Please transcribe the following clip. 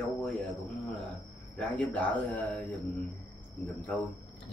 Chú bây giờ cũng là ráng giúp đỡ giùm tôi.